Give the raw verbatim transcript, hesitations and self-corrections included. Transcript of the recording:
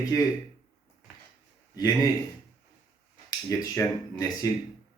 Yeni yetişen nesil.